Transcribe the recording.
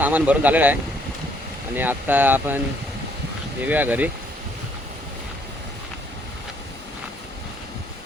सामान भरून झालेलं आहे आणि आत्ता आपण निघूया घरी.